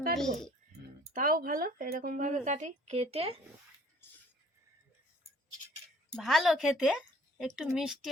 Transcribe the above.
কাটবো, তাও ভালো, এরকম ভাবে কাটি, কেটে ভালো খেতে, একটু মিষ্টি।